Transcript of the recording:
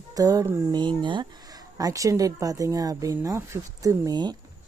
3 மேங்க. Action date பார்த்தீங்க அப்படின்னா 5 மே.